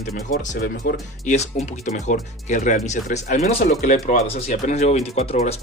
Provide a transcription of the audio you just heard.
Mejor, se ve mejor y es un poquito mejor que el Realme C3, al menos a lo que le he probado. O sea, si apenas llevo 24 horas.